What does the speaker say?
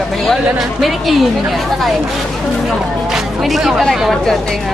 หมายถึงว่า ไม่ได้อินไง ไม่ได้คิดอะไรกับวันเกิดตัวเองนะ